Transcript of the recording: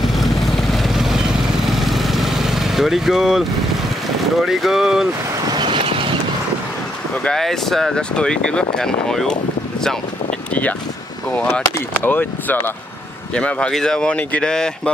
দৌৰি গ'ল, দৌৰি গ'ল। তো গাইজ, জাষ্ট দৌৰি গ'লো এণ্ড ময়ো যাওঁ এতিয়া গুৱাহাটী। ঐ চলা, কেমেৰা ভাগি যাব নেকি ৰে?